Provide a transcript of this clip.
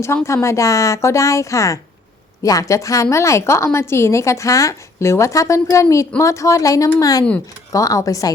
ช่องธรรมดาก็ได้ค่ะ อยากจะทานเมื่อไหร่ก็เอามาจี่ในกระทะ หรือว่าถ้าเพื่อนๆมีหม้อทอดไร้น้ำมัน ก็เอาไปใส่